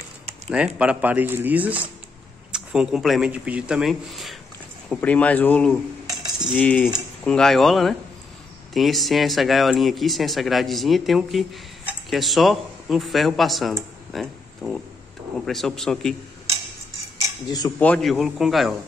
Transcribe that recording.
né? Para paredes lisas. Foi um complemento de pedido também. Comprei mais rolo com gaiola, né? Tem esse sem essa gaiolinha aqui, sem essa gradezinha, e tem um que é só um ferro passando, né? Então, comprei essa opção aqui de suporte de rolo com gaiola.